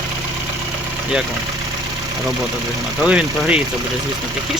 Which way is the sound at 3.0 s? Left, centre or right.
Centre.